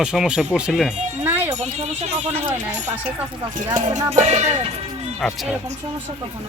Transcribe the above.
সমস্যা পড়ছিলেন? না, এরকম সমস্যা কখনো হয় নাই। পাশে চাচা চাচিরা আছে না বাড়িতে। আচ্ছা। এরকম সমস্যা কখনো।